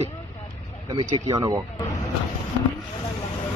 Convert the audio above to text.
Let me take you on a walk.